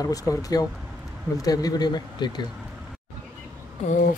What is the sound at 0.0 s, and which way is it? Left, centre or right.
Speech, left.